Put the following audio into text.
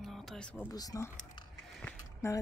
No to jest łobuz, no. No ale